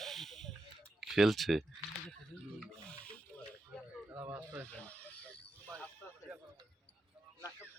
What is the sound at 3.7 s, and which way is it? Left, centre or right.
Speech, centre.